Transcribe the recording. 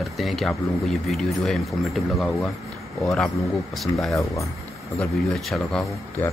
करते हैं कि आप लोगों को ये वीडियो जो है इन्फॉर्मेटिव लगा होगा और आप लोगों को पसंद आया होगा। अगर वीडियो अच्छा लगा हो तो यार।